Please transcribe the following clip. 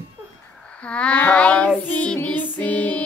Hi, CBC.